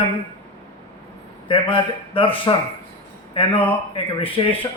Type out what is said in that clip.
તેમજ દર્શન એનો એક વિશેષ.